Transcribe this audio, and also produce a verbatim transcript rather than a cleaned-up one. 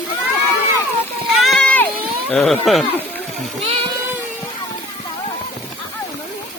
เออ